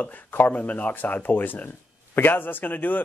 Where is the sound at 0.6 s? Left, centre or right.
Left.